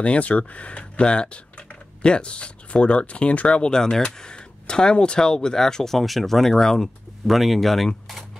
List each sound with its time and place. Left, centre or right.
0.0 s speech: left; by 6.9 s centre
7.2 s speech: centre